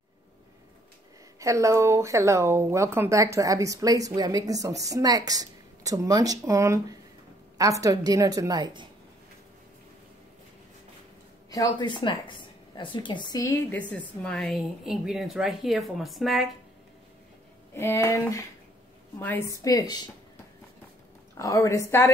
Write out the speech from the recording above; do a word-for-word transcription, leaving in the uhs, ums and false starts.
Hello, hello. Welcome back to Abby's Place. We are making some snacks to munch on after dinner tonight. Healthy snacks. As you can see, this is my ingredients right here for my snack and my spinach. I already started.